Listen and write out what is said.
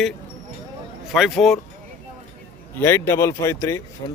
548553.